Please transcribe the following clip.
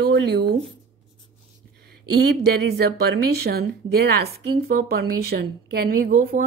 Told you, if there is a permission, they are asking for permission. Can we go for?